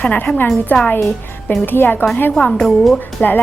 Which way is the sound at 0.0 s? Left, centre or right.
Left.